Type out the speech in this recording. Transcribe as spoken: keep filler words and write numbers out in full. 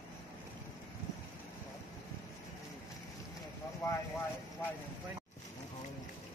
Y Y Y.